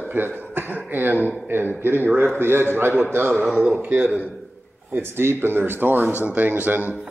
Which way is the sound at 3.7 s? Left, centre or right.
Right.